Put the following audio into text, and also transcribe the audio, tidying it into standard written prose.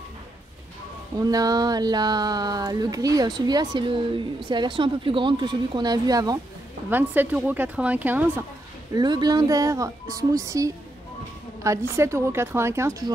On a le gris, celui-là c'est la version un peu plus grande que celui qu'on a vu avant, 27,95 €. Le blender smoothie à 17,95 €, toujours.